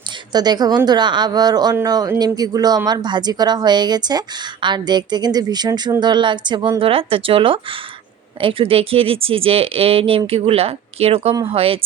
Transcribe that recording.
তো দেখো বন্ধুরা, আবার অন্য নিমকিগুলো আমার ভাজি করা হয়ে গেছে, আর দেখতে কিন্তু ভীষণ সুন্দর লাগছে বন্ধুরা। তো চলো একটু দেখিয়ে দিচ্ছি যে এই নিমকিগুলা কীরকম হয়েছে।